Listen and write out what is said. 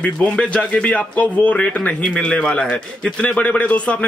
बॉम्बे जाके भी आपको वो रेट नहीं मिलने वाला है। इतने बड़े बड़े दोस्तों आपने।